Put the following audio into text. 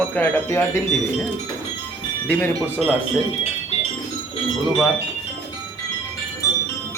চমৎকার একটা পেয়ার ডিম দিবে, হ্যাঁ, ডিমের উপর চলে আসছে ব্লুবার।